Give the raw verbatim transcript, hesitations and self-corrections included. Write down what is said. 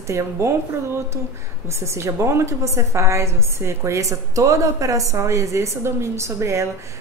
Tenha um bom produto, você seja bom no que você faz, você conheça toda a operação e exerça domínio sobre ela.